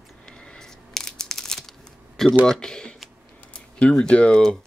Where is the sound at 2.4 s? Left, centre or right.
Centre.